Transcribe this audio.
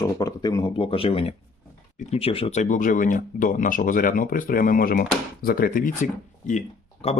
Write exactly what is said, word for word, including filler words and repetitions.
Портативного блока живлення. Підключивши цей блок живлення до нашого зарядного пристрою, ми можемо закрити відсік, і кабель.